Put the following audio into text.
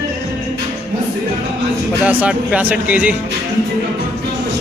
50, 60, 65 KG।